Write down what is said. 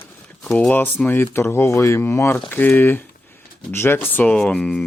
Класної торгової марки Jackson.